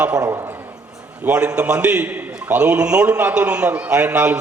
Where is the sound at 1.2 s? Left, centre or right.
Right.